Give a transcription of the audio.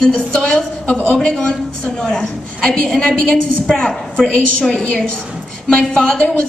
In the soils of Obregón, Sonora, and I began to sprout for 8 short years. My father was